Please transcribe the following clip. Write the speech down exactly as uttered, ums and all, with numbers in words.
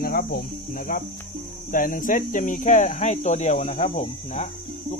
นะครับผมนะครับ แต่หนึ่งเซตจะมีแค่ให้ตัวเดียวนะครับผมนะลูก